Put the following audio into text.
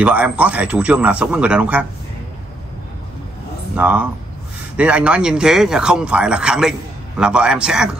Thì vợ em có thể chủ trương là sống với người đàn ông khác. Đó. Thế anh nói như thế không phải là khẳng định là vợ em sẽ.